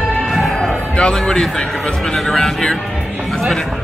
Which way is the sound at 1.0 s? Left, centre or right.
Centre.